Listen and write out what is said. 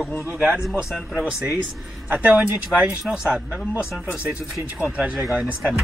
Alguns lugares e mostrando pra vocês até onde a gente vai, a gente não sabe, mas vamos mostrando pra vocês tudo que a gente encontrar de legal aí nesse caminho.